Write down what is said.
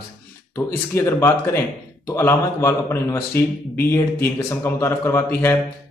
तो इसकी अगर बात करें तो अल्लामा इकबाल open university BEd 3 किस्म का मुतारफ़ करवाती है।